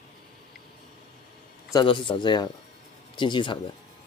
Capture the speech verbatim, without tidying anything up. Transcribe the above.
战斗是长这样，竞技场的。